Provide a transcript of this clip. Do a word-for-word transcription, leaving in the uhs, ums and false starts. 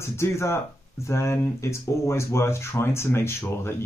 To do that, then it's always worth trying to make sure that